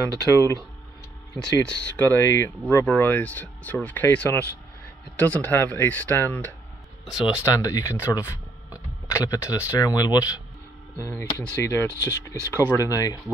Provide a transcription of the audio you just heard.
And the tool, you can see it's got a rubberised sort of case on it. It doesn't have a stand, so a stand that you can sort of clip it to the steering wheel with. And you can see there it's covered in a